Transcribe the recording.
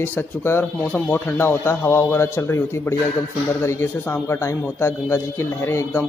सज चुका है और मौसम बहुत ठंडा होता है, हवा वगैरह चल रही होती है बढ़िया एकदम सुंदर तरीके से। शाम का टाइम होता है, गंगा जी की लहरें एकदम।